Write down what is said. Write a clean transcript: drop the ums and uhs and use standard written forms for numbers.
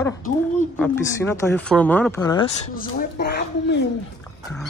Doido, a piscina tá reformando, parece. O tiozão é brabo mesmo.